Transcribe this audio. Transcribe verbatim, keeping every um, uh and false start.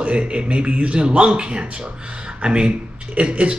It, it may be used in lung cancer. I mean, it, it's